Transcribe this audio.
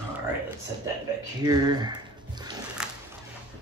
All right, let's set that back here.